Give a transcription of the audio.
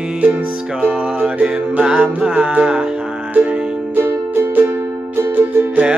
Scarred in my mind.